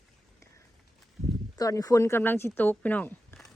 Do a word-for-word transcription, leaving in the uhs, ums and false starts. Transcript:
ตอนนี้ฝนกำลังสิตกพี่น้อง